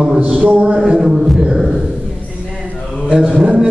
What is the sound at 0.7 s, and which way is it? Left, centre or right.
Speech, centre.